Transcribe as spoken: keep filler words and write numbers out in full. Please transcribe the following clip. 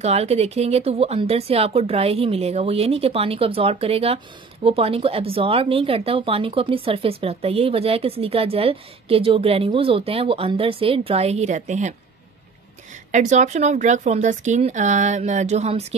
निकाल के देखेंगे तो वो अंदर से आपको ड्राई ही मिलेगा। वो ये नहीं कि पानी को एब्जॉर्ब करेगा, वो पानी को एब्जॉर्ब नहीं करता, वो पानी को अपनी सरफेस पर रखता है। यही वजह है कि सिलिका जेल के जो ग्रेन्यूल्स होते हैं वो अंदर से ड्राई ही रहते हैं। Adsorption of drug from the skin, जो हम स्किन।